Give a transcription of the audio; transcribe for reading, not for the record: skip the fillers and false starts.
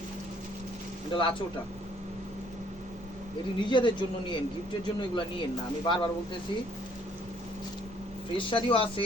এটা হলো আঁচলটা। এটি নিজেদের জন্য নিয়েন, গিফটের জন্য এগুলো নিয়েন না, আমি বারবার বলতেছি। ফ্রেশ শাড়িও আছে।